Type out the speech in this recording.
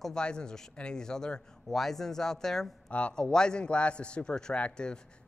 Weizens or any of these other Weizens out there. A Weizen glass is super attractive.